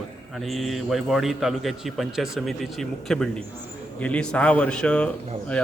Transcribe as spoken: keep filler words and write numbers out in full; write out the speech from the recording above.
आणि वैभववाडी तालुक्याची पंचायत समितीची मुख्य बिल्डिंग गेली सहा वर्ष.